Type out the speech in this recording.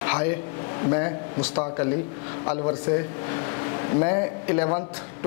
हाय, मैं मुश्ताक अली अलवर से। मैं 11th